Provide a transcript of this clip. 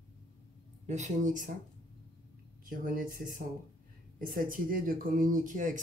Le phénix, hein, qui renaît de ses cendres. Et cette idée de communiquer avec